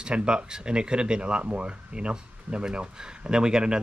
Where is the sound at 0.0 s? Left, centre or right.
Right.